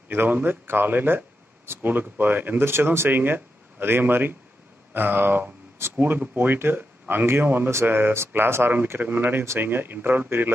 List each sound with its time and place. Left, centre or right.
0.1 s speech: right